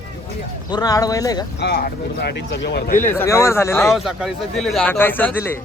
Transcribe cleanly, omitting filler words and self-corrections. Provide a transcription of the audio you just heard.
पूर्ण आडवायला आहे का? पूर्ण आटींचा व्यवहार. दिले. व्यवहार झालेला आहे. सकाळी दिले. सकाळीच दिले.